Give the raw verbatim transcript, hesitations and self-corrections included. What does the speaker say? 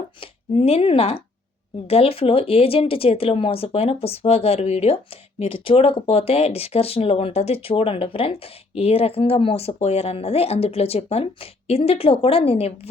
నిన్న గల్ఫ్లో ఏజెంట్ చేతిలో మోసపోయిన పుష్ప గారి వీడియో మీరు చూడకపోతే డిస్క్రిప్షన్లో ఉంటుంది, చూడండి ఫ్రెండ్స్. ఏ రకంగా మోసపోయారన్నది అందుట్లో చెప్పాను. ఇందుట్లో కూడా నేను.